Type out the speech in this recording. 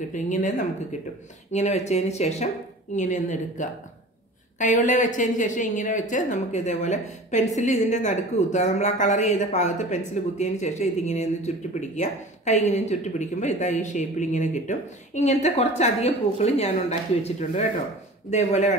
കിട്ടും. ഇങ്ങനെ നമുക്ക് കിട്ടും. ഇങ്ങനെ വെച്ചതിന് ശേഷം ഇങ്ങനെ ഒന്ന് എടുക്കുക. കൈവെള്ളയിൽ വെച്ചതിന് ശേഷം ഇങ്ങനെ വെച്ച് നമുക്ക് ഇതേപോലെ പെൻസിൽ ഇതിന്റെ നടുക്ക് കുത്തുക. നമ്മൾ ആ കളർ ചെയ്ത ഭാഗത്ത് പെൻസിൽ കുത്തിയതിന് ശേഷം ഇതിങ്ങനെ ഒന്ന് ചുരുട്ടി പിടിക്കുക. കൈ ഇങ്ങനെ ചുരുട്ടി പിടിക്കുമ്പോൾ ഇതാ ഈ ഷേപ്പിൽ ഇങ്ങനെ കിട്ടും. ഇങ്ങനത്തെ കുറച്ചധികം പൂക്കൾ ഞാൻ ഉണ്ടാക്കി വെച്ചിട്ടുണ്ട് കേട്ടോ. ഇതേപോലെ.